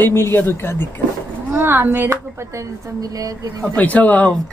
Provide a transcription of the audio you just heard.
मिल गया तो क्या दिक्कत है? हाँ, मेरे को पता नहीं तो मिलेगा कि नहीं। अब पैसा।